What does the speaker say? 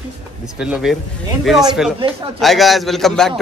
This fellow where this fellow? Hi guys, welcome back.